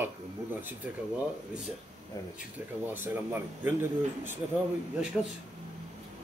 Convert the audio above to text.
Buradan Çiftekavak'a Rize. Evet. Çiftekavak'a selamlar gönderiyoruz. İsmet abi yaş kaç?